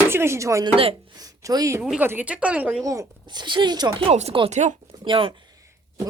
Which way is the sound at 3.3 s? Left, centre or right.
Right.